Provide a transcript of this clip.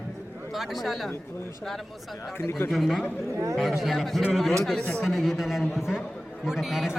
పాఠశాల ప్రారంభోత్సవం రావడం జరిగింది. పాఠశాల చక్కని గీతాలాలింపుతో ఈ యొక్క.